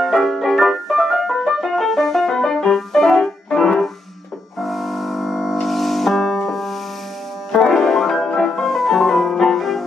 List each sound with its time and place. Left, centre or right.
0.0 s music: centre
8.3 s music: centre
8.6 s music: centre